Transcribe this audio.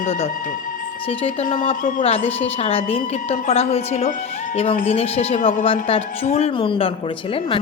দত্ত। শ্রী চৈতন্য মহাপ্রভুর আদেশে সারা দিন কীর্তন করা হয়েছিল এবং দিনের শেষে ভগবান তার চুল মুন্ডন করেছিলেন।